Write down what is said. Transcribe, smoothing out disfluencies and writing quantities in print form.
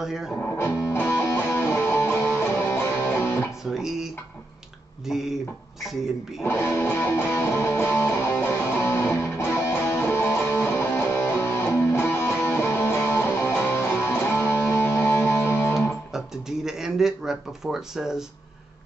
Here. So E, D, C, and B. Up to D to end it, right before it says